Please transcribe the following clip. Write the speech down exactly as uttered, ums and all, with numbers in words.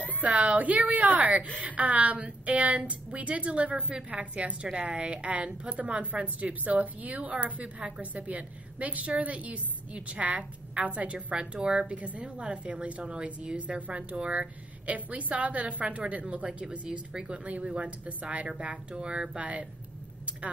So here we are. Um, and we did deliver food packs yesterday and put them on front stoop. So if you are a food pack recipient, make sure that you, you check outside your front door, because I know a lot of families don't always use their front door. If we saw that a front door didn't look like it was used frequently, we went to the side or back door, but